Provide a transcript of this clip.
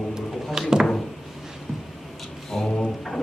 공부를 꼭 하시고요.